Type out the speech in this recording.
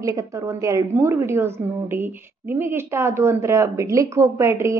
ಒಂದು 2-3 ವಿಡಿಯೋಸ್ ನೋಡಿ, ನಿಮಗಿಷ್ಟ ಅದು ಅಂದ್ರೆ ಬಿಡ್ಲಿಕ್ಕೆ ಹೋಗಬೇಡ್ರಿ.